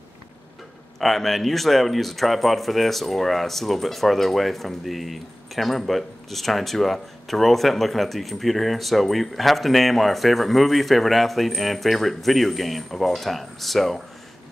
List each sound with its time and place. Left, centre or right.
0.9 s speech: centre